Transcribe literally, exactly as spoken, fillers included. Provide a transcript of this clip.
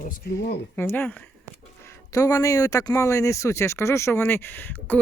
Розклювали? Да. То вони так мало і несуться. Я ж кажу, що вони.